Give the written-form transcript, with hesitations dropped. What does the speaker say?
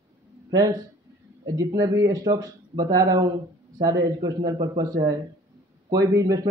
Friends, जितने भी stocks बता रहा हूँ सारे एजुकेशनल पर्पज़ से है, कोई भी इन्वेस्टमेंट।